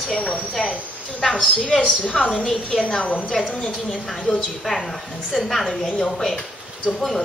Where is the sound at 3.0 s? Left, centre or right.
Left.